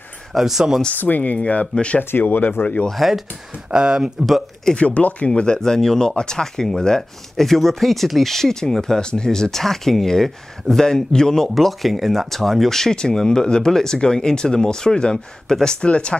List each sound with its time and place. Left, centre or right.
0.3 s speech: centre
1.0 s speech: left
2.2 s speech: left
2.9 s speech: centre
3.7 s speech: right
4.7 s speech: left
5.3 s speech: left
11.5 s speech: centre; by 16.2 s left